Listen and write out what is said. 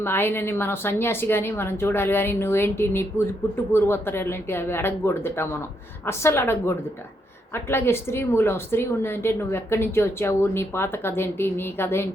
ఆయనని మనం సన్యాసిగాని మనం చూడాలి కానీ నువ్వేంటి, నీ పుట్టు పూర్వోత్తరాలు ఏంటి అవి అడగకూడదుట, మనం అస్సలు అడగకూడదుట. అట్లాగే స్త్రీ మూలం, స్త్రీ ఉందంటే నువ్వు ఎక్కడి నుంచి వచ్చావు, నీ పాత కథ ఏంటి, నీ కథ ఏంటి.